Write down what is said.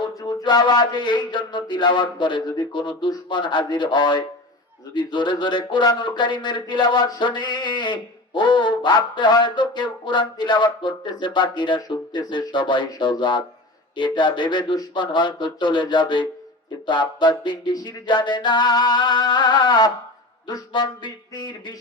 উঁচু উঁচু আওয়াজে এই জন্য তিলাওয়াত করে, যদি কোনো দুশমন হাজির হয়, যদি জোরে জোরে কোরআনুল কারীমের তিলাওয়াত শোনে, ও ভাবতে হয়তো কেউ কোরআন তিলাওয়াত করতেছে, বাকিরা শুনতেছে, সবাই সজাগ, এটা ভেবে দুশমন হয়তো চলে যাবে। কিন্তু আব্বাস বিন বিশির জানে না, দুশমন বীর।